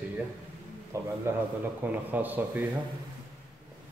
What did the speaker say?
طبعا لها بلكونة خاصة فيها.